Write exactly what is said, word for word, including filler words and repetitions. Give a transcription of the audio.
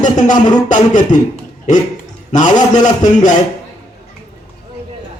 संघ हा मुरुड तालुक्यातील एक नावाजलेला संघ आहे.